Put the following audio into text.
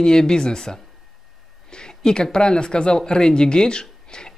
Бизнеса. И, как правильно сказал Рэнди Гейдж,